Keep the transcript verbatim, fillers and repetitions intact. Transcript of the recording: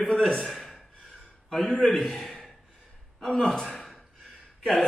For this. Are you ready? I'm not. Okay,